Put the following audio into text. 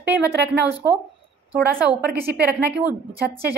पे मत रखना उसको, थोड़ा सा ऊपर किसी पे रखना कि वो छत से।